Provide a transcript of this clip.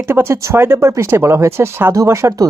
দেখতে পাচ্ছি 6 নম্বর পৃষ্ঠায় বলা হয়েছে সাধু ভাষার।